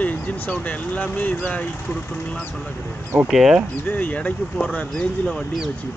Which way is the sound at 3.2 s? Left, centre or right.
Centre.